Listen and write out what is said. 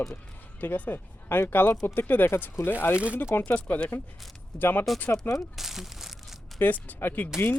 হবে, ঠিক আছে? আমি কালার প্রত্যেকটা দেখাচ্ছি খুলে। আর এগুলো কিন্তু কন্ট্রাস্ট করা। দেখেন জামাটা হচ্ছে আপনার পেস্ট আর কি গ্রিন।